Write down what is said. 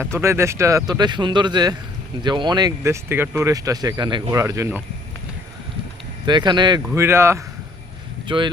এতটাই দেশটা এতটাই সুন্দর যে অনেক দেশ থেকে টুরিস্ট আসে এখানে ঘোরার জন্য। তো এখানে ঘুরা চইলা।